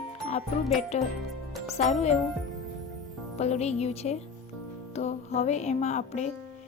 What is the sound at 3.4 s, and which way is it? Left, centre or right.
A woman's voice, left.